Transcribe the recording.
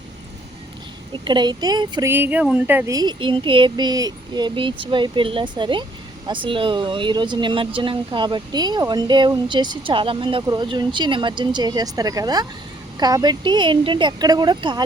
ఇక్కడైతే ఫ్రీగా ఉంటుంది. ఇంకే బీచ్ వైపు వెళ్ళినా సరే అసలు ఈరోజు నిమజ్జనం కాబట్టి వన్ డే ఉంచేసి చాలామంది ఒక రోజు ఉంచి నిమజ్జనం చేసేస్తారు కదా. కాబట్టి ఏంటంటే ఎక్కడ కూడా ఖాళీ.